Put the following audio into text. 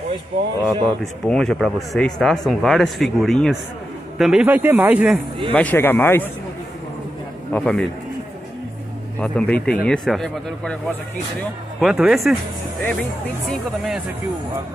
Ó, Bob Esponja pra vocês, tá? São várias figurinhas. Também vai ter mais, né? Vai chegar mais. Ó, família. Ó, também tem esse, ó. É, botaram cor-de-rosa aqui, entendeu? Quanto esse? É, 20, 25 também esse aqui.